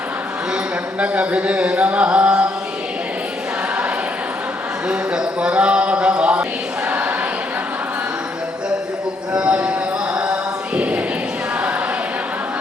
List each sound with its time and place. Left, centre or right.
0.9 s music: right
4.9 s speech: centre
9.3 s a sound: centre
10.8 s clip-clop: centre